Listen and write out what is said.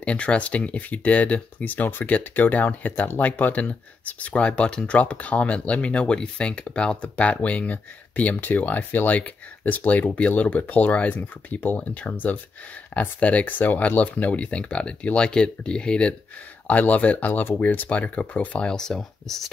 Interesting. If you did, please don't forget to go down, hit that like button, subscribe button, drop a comment. Let me know what you think about the Batwing PM2. I feel like this blade will be a little bit polarizing for people in terms of aesthetics, so I'd love to know what you think about it. Do you like it or do you hate it? I love it. I love a weird Spyderco profile, so this is